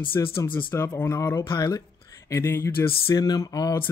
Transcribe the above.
Systems and stuff on autopilot. And then you just send them all to